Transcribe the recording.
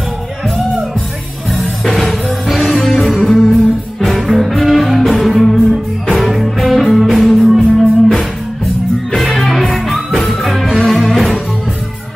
(no speech)